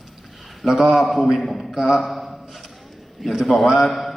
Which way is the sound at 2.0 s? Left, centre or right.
Centre.